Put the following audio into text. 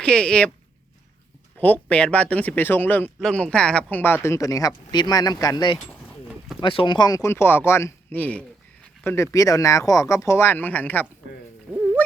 KF 68บ่าวตึงสิไปส่งเรื่องลงท่าครับของบ่าวตึงตัวนี้ครับ ติดมาน้ำกันเลย มาส่งห้องคุณพ่อก่อนนี่ เพิ่นไปปิดเอานาข้อก็พ่อว่านมังหันครับ อุ้ย